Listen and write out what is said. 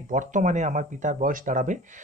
বর্তমানে আমার পিতার বয়স দাঁড়াবে।